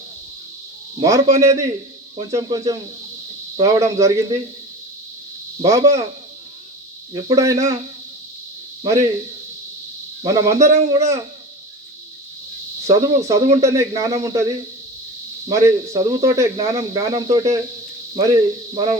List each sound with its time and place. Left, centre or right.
0.9 s speech: centre
5.6 s speech: centre
7.1 s speech: centre
8.8 s speech: centre
10.2 s speech: centre
12.9 s speech: centre